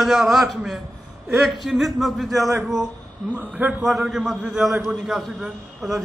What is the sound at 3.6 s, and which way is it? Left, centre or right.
Speech, centre.